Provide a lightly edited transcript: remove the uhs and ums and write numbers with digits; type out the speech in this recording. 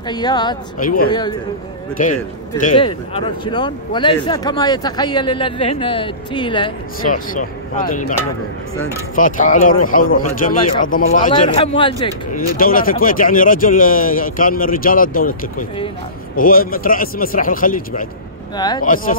قيات. أيوه. تيل. تيل، عرفت شلون؟ وليس كما يتخيل الذهن التيله. صح صح، هذا المعلومة. فاتحة على روحه وروح الجميع، عظم الله اجره. الله يرحم والدك. دولة الكويت يعني رجل كان من رجالات دولة الكويت. نعم. وهو مترأس مسرح الخليج بعد. وأسس.